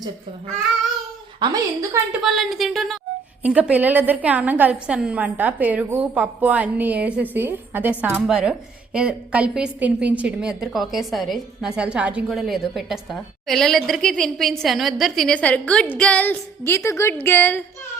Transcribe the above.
చెప్తా అమ్మ, ఎందుకు అంటి పళ్ళన్నీ తింటున్నావు? ఇంకా పిల్లలిద్దరికి అన్నం కలిపాను అనమాట. పెరుగు పప్పు అన్నీ వేసేసి, అదే సాంబారు కలిపేసి తినిపించడమే ఇద్దరికి ఒకేసారి. నా సెల్ ఛార్జింగ్ కూడా లేదు, పెట్టేస్తా. పిల్లలిద్దరికి తినిపించాను, ఇద్దరు తినేసారు. Good girls, Geethu good girl.